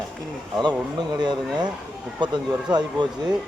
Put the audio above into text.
அதெல்லாம் ஒன்றும் கிடையாதுங்க. 35 வருஷம் ஆகி போச்சு.